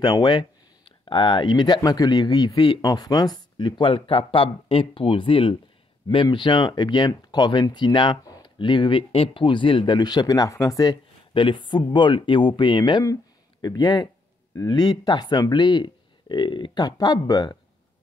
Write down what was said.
Wè, imedyatman ke li rive an Frans, li pral kapab enpoze l menm jan, ebyen, Corventina li rive enpoze l dans le championnat français, dans le football européen menm, ebyen, li ta sanble kapab.